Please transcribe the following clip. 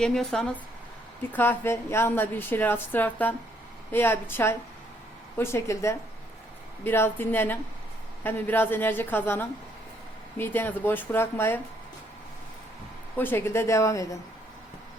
Yemiyorsanız bir kahve, yanında bir şeyler atıştıraraktan veya bir çay, o şekilde biraz dinlenin. Hem biraz enerji kazanın. Midenizi boş bırakmayın. O şekilde devam edin.